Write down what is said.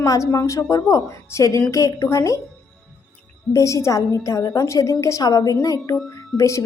মাছ মাংস করব সেদিনকে একটুখানি বেশি চাল নিতে হবে, কারণ সেদিনকে স্বাভাবিক না একটু বেশি।